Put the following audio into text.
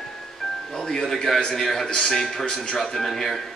All the other guys in here have the same person drop them in here.